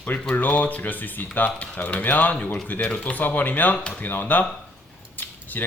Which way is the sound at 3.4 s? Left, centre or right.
Left.